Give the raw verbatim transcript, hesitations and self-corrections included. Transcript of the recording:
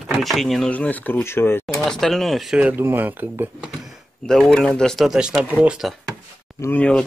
Ключи не нужны, скручивать. Ну, остальное все, я думаю, как бы довольно достаточно просто. Мне вот.